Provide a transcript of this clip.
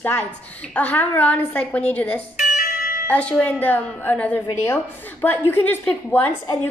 Slides. A hammer on is like when you do this. I'll show you in another video. But you can just pick once and you